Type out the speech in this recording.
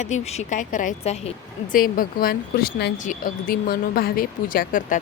दिवशी काय करायचं आहे, जे भगवान कृष्णांची अगदी मनोभावे पूजा करतात.